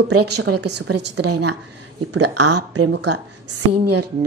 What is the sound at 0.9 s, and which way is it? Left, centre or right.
Speech, right.